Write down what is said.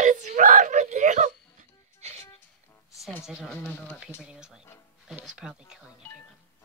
What is wrong with you? Besides, I don't remember what puberty was like, but it was probably killing everyone.